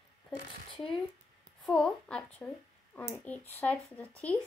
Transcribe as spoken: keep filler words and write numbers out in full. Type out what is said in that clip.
Put two, four actually, on each side for the teeth.